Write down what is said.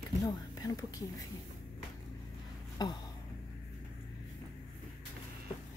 Noah, pera um pouquinho, filho. Ó.